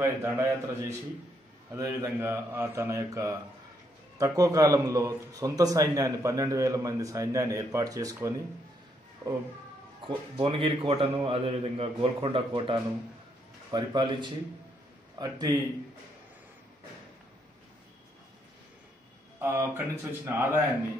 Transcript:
దండయాత్ర చేసి అదేవిధంగా తన యొక్క తక్కువ కాలంలో సొంత సైన్యాన్ని 12,000 మంది సైన్యాన్ని ఏర్పాటు చేసుకొని భువనగిరి కోటను అదేవిధంగా గోల్కొండ కోటను పరిపాలించి అట్టి అక్కడి నుంచి వచ్చిన ఆదాయాన్ని.